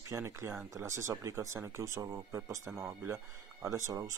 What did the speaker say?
VPN client, la stessa applicazione che uso per PosteMobile, adesso la uso.